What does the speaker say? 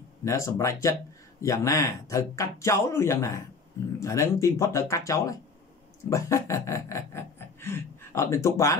ណា សម្រេចចិត្តយ៉ាងណា ត្រូវកាត់ចោលឬយ៉ាងណា? អាហ្នឹងទីបំផុតត្រូវកាត់ចោលហើយ បាទ អត់មានទុកបាន។